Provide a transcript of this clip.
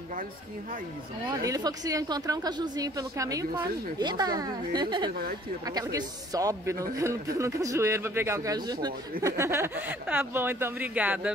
Galhos que enraizam. Olha, ele falou que se encontrar um cajuzinho pelo caminho, pode. Eba! Aquela que sobe no cajueiro pra pegar o caju. Tá bom, então, obrigada.